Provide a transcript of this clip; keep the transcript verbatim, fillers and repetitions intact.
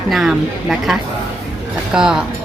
นามนะคะ แล้วก็